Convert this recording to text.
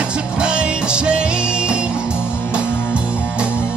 It's a crying shame.